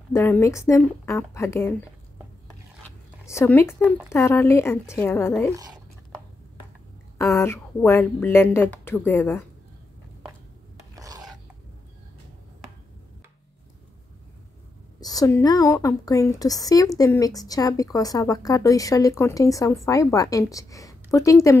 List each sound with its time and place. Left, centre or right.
0.1 s speech: centre
3.3 s speech: centre
5.5 s speech: centre
7.2 s speech: centre
11.0 s filing: centre
15.0 s speech: centre